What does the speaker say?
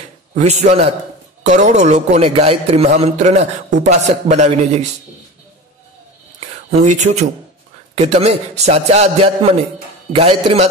વિશ્વના કરોડો લોકોને ગાયત્રી મહામંત્રના ઉપાસક બનાવીને જઈશ. હું ઈચ્છું છું કે તમે સાચા અધ્યાત્મને ગાયત્રી.